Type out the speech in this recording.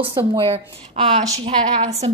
Somewhere. She had some.